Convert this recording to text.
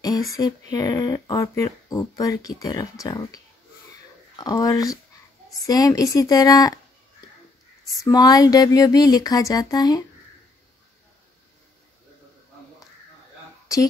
ऐसे फिर और फिर ऊपर की तरफ जाओगे। और सेम इसी तरह स्मॉल डब्ल्यू भी लिखा जाता है, ठीक।